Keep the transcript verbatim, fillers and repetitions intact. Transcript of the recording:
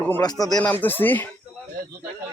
এরকম রাস্তা দিয়ে নামতেছি।